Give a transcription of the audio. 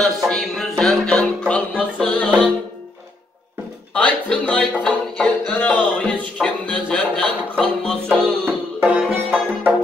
Sim üzerden kalmasın. Aytın aytın el ara hiç kim nezerden kalmasın.